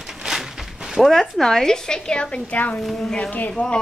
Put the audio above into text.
Well, that's nice. Just shake it up and down and you make it.